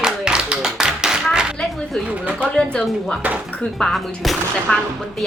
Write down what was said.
เลยอะ ถ้าเล่นมือถืออยู่แล้วก็เลื่อนเจองูอะคือปามือถือแต่ปาลงบนเตียง